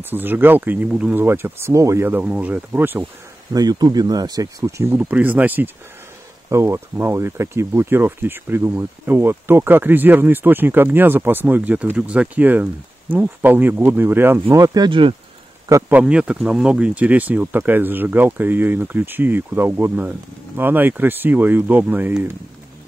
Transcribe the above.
Зажигалкой, не буду называть это слово, я давно уже это бросил на ютубе, на всякий случай не буду произносить. Вот, мало ли какие блокировки еще придумают. Вот, то как резервный источник огня, запасной где-то в рюкзаке, ну, вполне годный вариант. Но опять же, как по мне, так намного интереснее вот такая зажигалка, ее и на ключи, и куда угодно. Она и красивая, и удобная, и